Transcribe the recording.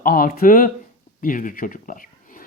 Artı 1'dir çocuklar.